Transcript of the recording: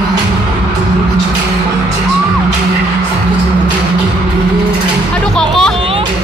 Aduh, Koko.